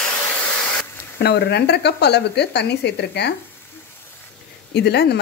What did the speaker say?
நான் ஒரு 2.5 கப் அளவுக்கு தண்ணி சேர்த்துருக்கேன். இதில் இந்த